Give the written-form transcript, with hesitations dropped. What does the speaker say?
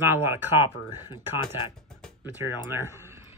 Not a lot of copper and contact material in there.